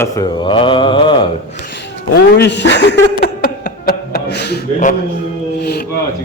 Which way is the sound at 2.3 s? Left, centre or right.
Left.